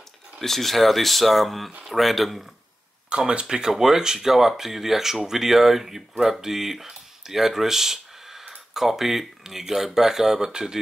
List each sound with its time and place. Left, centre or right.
0.4 s speech: centre
3.2 s speech: right
3.4 s speech: centre